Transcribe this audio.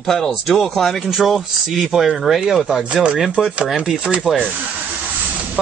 Pedals, dual climate control, CD player and radio with auxiliary input for MP3 player.